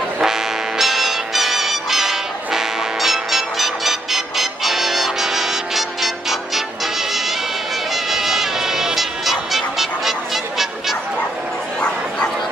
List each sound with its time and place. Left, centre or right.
0.2 s music: centre